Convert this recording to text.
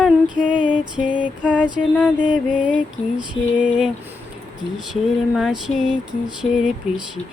খেয়েছে খাজনা দেবে কিসে? কিসের মাসি কিসের পিসি?